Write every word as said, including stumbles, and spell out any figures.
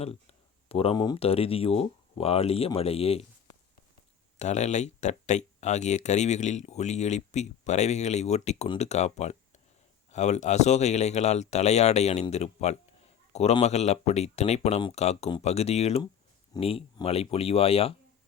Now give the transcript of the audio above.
புறமும் தருதியோ வாழிய மழையே. தழலை, தட்டை ஆகிய கருவிகளில் ஒலி எழுப்பிப் பறவைகளை ஓட்டிக் கொண்டு காப்பாள். அவள் அசோக இலைகளால் தலையாடை அணிந்திருப்பாள். குறமகள் அப்படித் தினைப்புனம் காக்கும் பகுதியிலும் நீ மழை பொழிவாயா?